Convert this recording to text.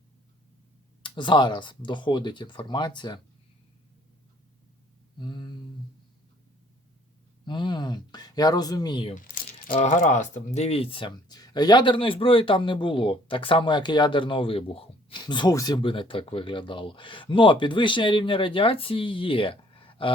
Зараз доходить інформація. Я розумію. Гаразд, дивіться. Ядерної зброї там не було, так само, як і ядерного вибуху. Зовсім би не так виглядало. Но підвищення рівня радіації є.